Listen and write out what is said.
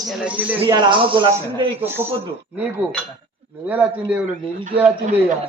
ఇవాళ ఆమెకు లక్ష్మీదేవికి ఒక్క పొద్దు. నీకు నువ్వే లచ్చిందేవులు, నీకే వచ్చింది.